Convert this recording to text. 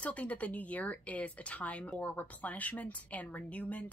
Still think that the new year is a time for replenishment and renewment.